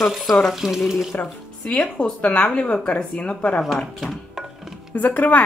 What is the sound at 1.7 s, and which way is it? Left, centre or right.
Speech, left.